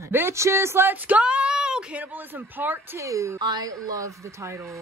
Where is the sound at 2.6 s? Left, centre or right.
Right.